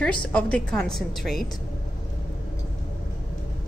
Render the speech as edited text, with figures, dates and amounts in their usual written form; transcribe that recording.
Of the concentrate.